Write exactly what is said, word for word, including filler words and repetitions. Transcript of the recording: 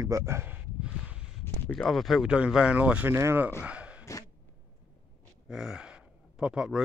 But we got other people doing van life in there, look. Yeah, pop-up room.